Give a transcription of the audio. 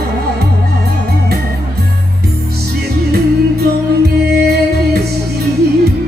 成功的是。